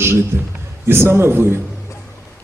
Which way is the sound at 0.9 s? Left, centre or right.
Right.